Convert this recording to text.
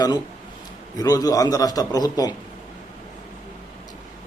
ఈరోజు ఆంధ్ర రాష్ట్ర ప్రభుత్వం.